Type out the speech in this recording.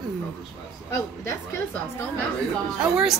Oh, that's Kennesaw. Stone Mountain's on. Oh, where's